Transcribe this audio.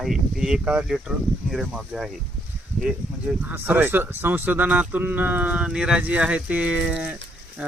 आहे ते 1 लिटर निरेमागे आहे. हे म्हणजे खरं आहे का? संशोधनातून निरा जी आहे ते.